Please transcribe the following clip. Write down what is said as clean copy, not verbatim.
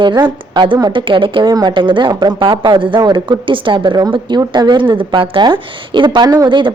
அது மட்டும் கிடைக்கவே மாட்டேங்குது. அப்புறம் பாப்பா அதுதான் ஒரு குட்டி ஸ்டாப்லர், ரொம்ப க்யூட்டாகவே இருந்தது பார்க்க. இது பண்ணும்போது இதை.